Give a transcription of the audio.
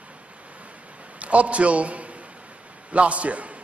Up till last year.